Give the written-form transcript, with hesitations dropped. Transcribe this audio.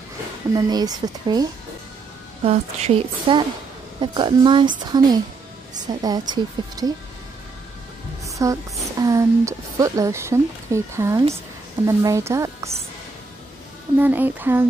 And then these for 3. Bath treat set. They've got a nice honey set there, 2.50. Socks and foot lotion, £3. And then Radox. And then £8.